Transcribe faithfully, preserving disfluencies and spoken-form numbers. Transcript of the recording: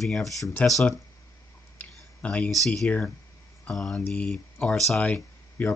Average from Tesla. Uh, you can see here on the R S I, we are